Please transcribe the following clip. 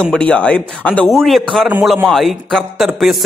படியாய் அந்த ஊழியக்காரன் மூலமாய் கர்த்தர் பேச.